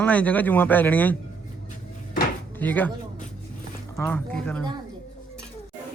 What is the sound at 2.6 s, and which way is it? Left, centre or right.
Speech, centre.